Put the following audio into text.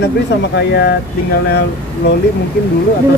Negeri sama kayak tinggalnya Loli mungkin dulu atau?